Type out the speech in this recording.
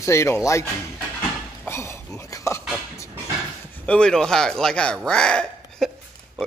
Say you don't like these. Oh my God. We don't like how I ride.